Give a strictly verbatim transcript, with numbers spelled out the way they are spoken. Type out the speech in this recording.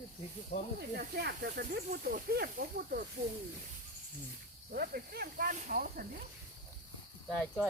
ถือของ จะแซ่บแต่สันนี้ผู้โตเสียบก็ผู้โตปรุง เออไปเสียบก้อนเขาสันนี้ ตายจ้อย.